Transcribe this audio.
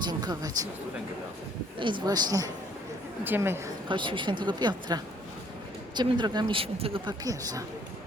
Dziękować. I właśnie idziemy Kościół Świętego Piotra. Idziemy drogami Świętego Papieża.